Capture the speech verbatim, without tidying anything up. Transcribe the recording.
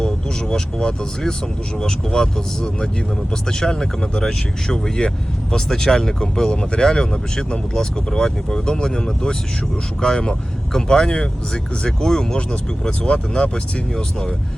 Дуже важкувато з лісом, дуже важкувато з надійними постачальниками. До речі, якщо ви є постачальником пиломатеріалів, напишіть нам, будь ласка, приватні повідомлення. Ми досі шукаємо компанію, з якою можна співпрацювати на постійній основі.